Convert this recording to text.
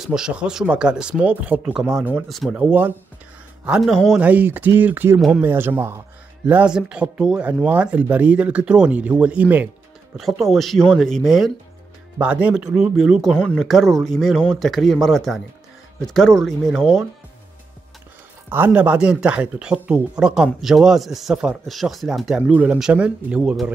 اسمه الشخص شو ما كان اسمه بتحطوا كمان هون اسمه الأول. عنا هون هي كتير كتير مهمة يا جماعة، لازم تحطوا عنوان البريد الإلكتروني اللي هو الإيميل. بتحطوا أول شيء هون الإيميل، بعدين بيقولوا لكم هون انه كرروا الإيميل هون تكرير مرة ثانية، بتكرروا الإيميل هون. عنا بعدين تحت بتحطوا رقم جواز السفر الشخص اللي عم تعملوا له لم شمل اللي هو.